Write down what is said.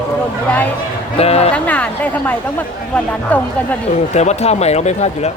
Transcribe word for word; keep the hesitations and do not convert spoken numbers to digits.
ลงไม่ได้มาตั้งนานแต่ทำไมต้องมาวันนั้นตรงกันพอดี เออแต่วัดท่าใหม่เราไม่พลาดอยู่แล้ว